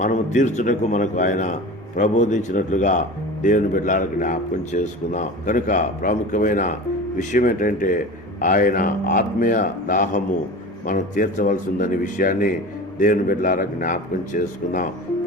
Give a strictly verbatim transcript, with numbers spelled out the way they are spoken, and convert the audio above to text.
మనము తీర్చుటకు మనకు ఆయన ప్రబోధించినట్లుగా దేవుని బిడ్డలారా జ్ఞాపకం చేసుకుందాం. కనుక ప్రాముఖ్యమైన విషయం ఏంటంటే ఆయన ఆత్మీయ దాహము మనం తీర్చవలసి ఉందనే విషయాన్ని దేవుని బిడ్డలారా జ్ఞాపకం చేసుకుందాం.